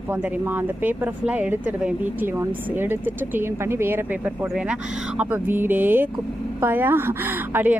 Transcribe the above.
தெரியுமா, அந்த பேப்பரை ஃபுல்லாக எடுத்துடுவேன். வீக்லி ஒன்ஸ் எடுத்துட்டு க்ளீன் பண்ணி வேறு பேப்பர் போடுவேன். அப்போ வீடே குப்பையாக அப்படி.